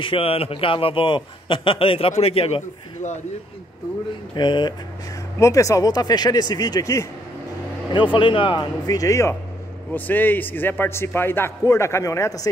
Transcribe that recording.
Puxando, acaba bom. Entrar por aqui agora. Funilaria, pintura. É. Bom, pessoal, vou estar fechando esse vídeo aqui. Como eu falei no vídeo aí, ó. Vocês quiserem participar aí da cor da caminhoneta, vocês